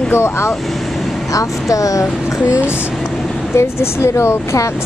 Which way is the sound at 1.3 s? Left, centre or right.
Left.